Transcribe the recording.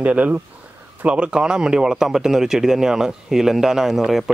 അല്ലെങ്കിൽ ഫ്ലവർ കാണാൻ വേണ്ടി വളർത്താൻ പറ്റുന്ന ഒരു ചെടി തന്നെയാണ് ഈ ലന്റാന എന്ന്.